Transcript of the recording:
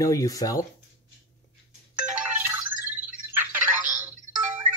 Know you fell.